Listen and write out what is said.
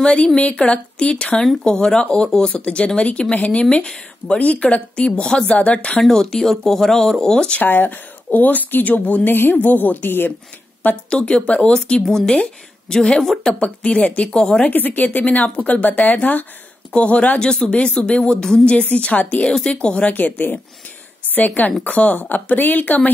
जनवरी में कड़कती ठंड, कोहरा और ओस होता है। जनवरी के महीने में बड़ी कड़कती, बहुत ज्यादा ठंड होती है और कोहरा और ओस छाया, ओस की जो बूंदें हैं वो होती है। पत्तों के ऊपर ओस की बूंदें जो है वो टपकती रहती है। कोहरा किसे कहते हैं, मैंने आपको कल बताया था। कोहरा जो सुबह सुबह वो धुंध जैसी छाती है उसे कोहरा कहते हैं। सेकंड ख, अप्रैल का।